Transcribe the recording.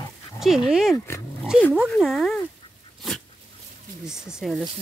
Chin! Chin, wag na. Nagsiselos.